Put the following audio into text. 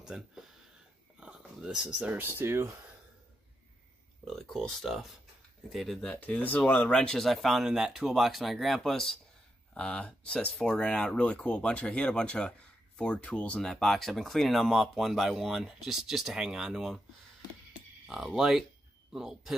This is theirs too. Really cool stuff. I think they did that too. This is one of the wrenches I found in that toolbox of my grandpa's. Says Ford right out. Really cool. He had a bunch of Ford tools in that box. I've been cleaning them up one by one, just to hang on to them. Light, little